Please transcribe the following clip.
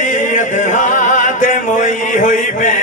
ادھاں تے موئی ہوئی۔